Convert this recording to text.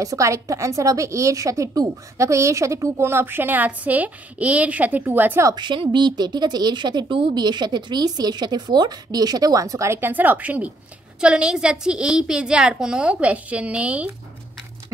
So correct answer হবে এ এর সাথে 2। দেখো, এ এর সাথে 2 কোন অপশানে আছে? এ এর সাথে 2 আছে অপশন বিতে, ঠিক আছে? এর সাথে 2, বি এর সাথে 3, সি এর সাথে 4, ডি এর সাথে 1। So correct answer option B. চলো নেক্সট যাচ্ছি। এই পেজে আর কোনো কোয়েশ্চেন নেই।